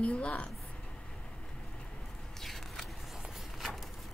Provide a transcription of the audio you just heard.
You love.